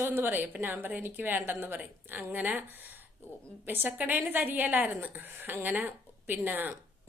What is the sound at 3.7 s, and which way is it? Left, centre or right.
A woman's voice, right.